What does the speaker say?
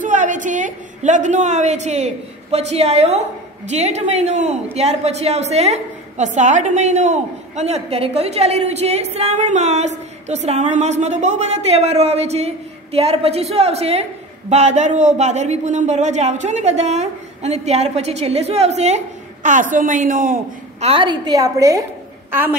શું આવે છે? લગ્નો આવે છે. પછી આવ્યો જેઠ મહિનો, ત્યાર પછી આવશે અષાઢ મહિનો, અને અત્યારે કયું ચાલી રહ્યું છે? શ્રાવણ માસ. તો શ્રાવણ માસમાં તો બહુ બધા તહેવારો આવે છે. ત્યાર પછી શું આવશે? ભાદરવો. ભાદરવી પૂનમ ભરવા જાવ છો ને બધા? અને ત્યાર પછી છેલ્લે શું આવશે? આસો મહિનો. આ રીતે આપણે આ